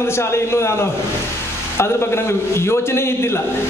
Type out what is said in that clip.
ಶಾಲೆ ಇನ್ನೂ ನಾನು ಅದ್ರ ಬಗ್ಗೆ ನನಗೆ ಯೋಚನೆ ಇದ್ದಿಲ್ಲ.